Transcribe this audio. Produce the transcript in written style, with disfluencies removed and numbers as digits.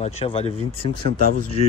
Latinha vale 25 centavos de